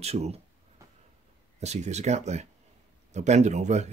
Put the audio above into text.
Tool and see if there's a gap there. Now bending over,